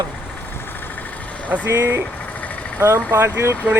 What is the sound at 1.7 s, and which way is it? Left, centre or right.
Speech, right.